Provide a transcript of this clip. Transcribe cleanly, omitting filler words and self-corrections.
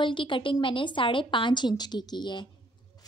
की कटिंग मैंने 5.5 इंच की की है।